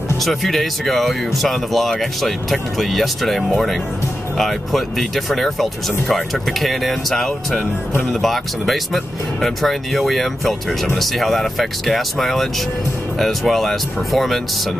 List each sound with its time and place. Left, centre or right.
0.2 s speech: centre